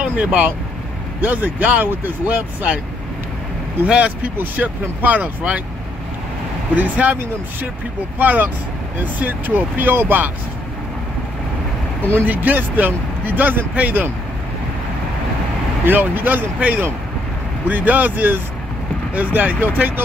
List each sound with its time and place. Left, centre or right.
0.0 s speech: right
3.8 s speech: right
6.8 s speech: right
8.2 s speech: right
12.3 s speech: right
15.8 s speech: right